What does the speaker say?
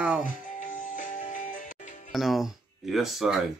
Now. I know. Yes, I.